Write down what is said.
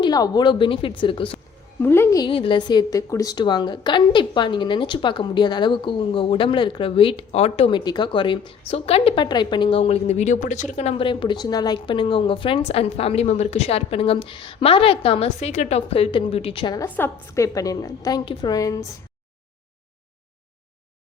அவ்வளோ பெனிஃபிட்ஸ் இருக்குது. முள்ளங்கியும் இதில் சேர்த்து குடிச்சிட்டு வாங்க. கண்டிப்பாக நீங்கள் நினச்சி பார்க்க முடியாத அளவுக்கு உங்கள் உடம்புல இருக்கிற வெயிட் ஆட்டோமேட்டிக்காக குறையும். ஸோ கண்டிப்பாக ட்ரை பண்ணுங்கள். உங்களுக்கு இந்த வீடியோ பிடிச்சிருக்கு நம்புறேன். பிடிச்சிருந்தா லைக் பண்ணுங்கள். உங்கள் friends and family மெம்பருக்கு share பண்ணுங்கள். மறக்காமல் secret of health and beauty சேனலை சப்ஸ்கிரைப் பண்ணிடுங்க. Thank you friends.